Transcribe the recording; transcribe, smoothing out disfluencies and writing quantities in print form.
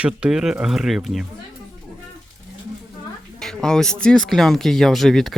4 гривні. А ось ці склянки я вже відкрив.